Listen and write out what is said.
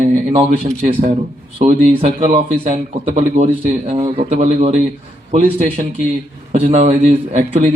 Inauguration చేశారు. So ఇది circle office and Kothapalli Gori police స్టేషన్కి వచ్చిన ఇది యాక్చువల్లీ.